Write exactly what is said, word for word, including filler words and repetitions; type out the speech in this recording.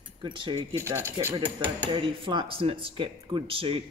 Good to get that, get rid of the dirty flux, and it's get good to